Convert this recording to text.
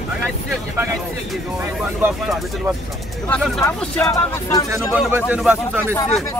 Bagay serye, bagay serye. Nou pa sou sa, mesye, nou pa sou sa. Nou pa sou sa, monchè. Mesye, nou pa sou sa, mesye.